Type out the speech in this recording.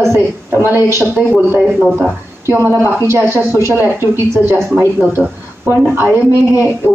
असेल तर मला एक शब्दही बोलता येत नव्हता किंवा मला बाकीच्या अशा सोशल ॲक्टिव्हिटीजचं जास्त माहीत नव्हतं. पण IMA हे.